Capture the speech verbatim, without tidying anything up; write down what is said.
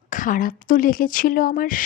খারাপ তো লেগেছিল আমার।